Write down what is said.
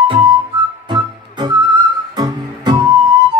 (no speech)